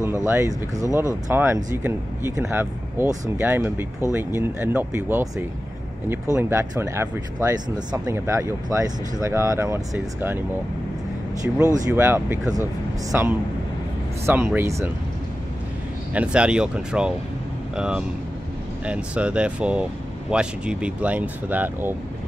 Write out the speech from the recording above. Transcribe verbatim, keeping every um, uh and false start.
In the lays, because a lot of the times you can you can have awesome game and be pulling in and not be wealthy, and you're pulling back to an average place, and there's something about your place, and she's like, oh, I don't want to see this guy anymore. She rules you out because of some some reason, and it's out of your control. Um, and so therefore, why should you be blamed for that or